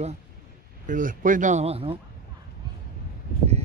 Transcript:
Pero después nada más, ¿no?